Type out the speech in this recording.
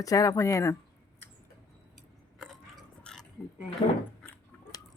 ใช่ละพ่อใหญ่นั่น แต่